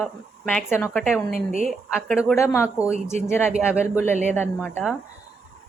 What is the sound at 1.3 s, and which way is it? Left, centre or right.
Speech, left.